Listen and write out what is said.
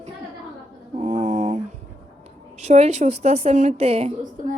ও, শরীর সুস্থ আছে এমনিতে? সুস্থ না।